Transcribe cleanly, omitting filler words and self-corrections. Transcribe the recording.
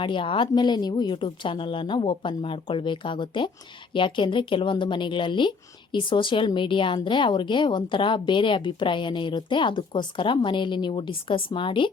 ಆದಮೇಲೆ ನೀವು ಯೂಟ್ಯೂಬ್ ಚಾನಲನ್ನು ಓಪನ್ ಮಾಡ್ಕೊಳ್ಬೇಕಾಗುತ್ತೆ. ಯಾಕೆಂದರೆ ಕೆಲವೊಂದು ಮನೆಗಳಲ್ಲಿ ಈ ಸೋಷಿಯಲ್ ಮೀಡಿಯಾ ಅಂದರೆ ಅವ್ರಿಗೆ ಒಂಥರ ಬೇರೆ ಅಭಿಪ್ರಾಯನೇ ಇರುತ್ತೆ. ಅದಕ್ಕೋಸ್ಕರ ಮನೆಯಲ್ಲಿ ನೀವು ಡಿಸ್ಕಸ್ ಮಾಡಿ.